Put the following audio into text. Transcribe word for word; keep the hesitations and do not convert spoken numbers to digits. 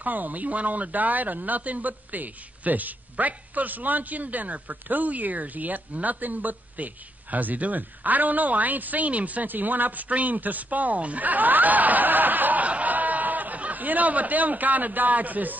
Home. He went on a diet of nothing but fish. Fish. Breakfast, lunch, and dinner. For two years he ate nothing but fish. How's he doing? I don't know. I ain't seen him since he went upstream to spawn. You know, but them kind of diets is